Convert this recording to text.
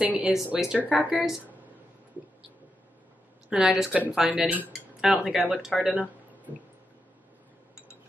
Thing is oyster crackers, and I just couldn't find any. I don't think I looked hard enough.